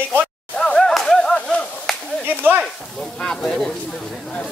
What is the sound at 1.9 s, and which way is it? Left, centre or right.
Clapping, centre.